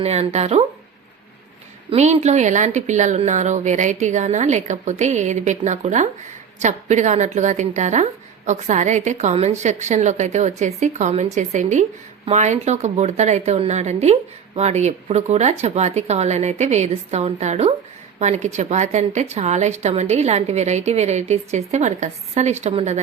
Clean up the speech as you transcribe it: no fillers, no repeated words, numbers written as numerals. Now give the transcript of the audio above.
అంటారు. మీ ఇంట్లో ఎలాంటి పిల్లలు ఉన్నారో, వెరైటీగానా లేకపోతే ఏది పెట్టినా కూడా చప్పిడిగా అన్నట్లుగా తింటారా? ఒకసారి అయితే కామెంట్ సెక్షన్లోకి అయితే వచ్చేసి కామెంట్ చేసేయండి. మా ఇంట్లో ఒక బుడతడైతే ఉన్నాడండి. వాడు ఎప్పుడు కూడా చపాతీ కావాలని అయితే వేధిస్తూ ఉంటాడు. వానికి చపాతీ అంటే చాలా ఇష్టం అండి. ఇలాంటి వెరైటీ వెరైటీస్ చేస్తే వాడికి అస్సలు ఇష్టం ఉండదు.